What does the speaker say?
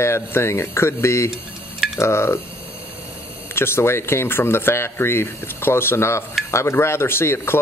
Bad thing. It could be just the way it came from the factory, it's close enough. I would rather see it close.